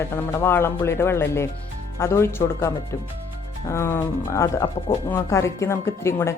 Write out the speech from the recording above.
നമ്മുടെ വാളംപുളിയുടെ വെള്ളമില്ലേ, അത് ഒഴിച്ചു കൊടുക്കാൻ പറ്റും. അത് അപ്പോൾ കറിക്ക് നമുക്ക് ഇത്തിരിയും കൂടെ.